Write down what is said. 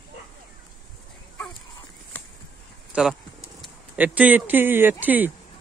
ଚାଲ ଏଠି ଏଠି ଏଠି।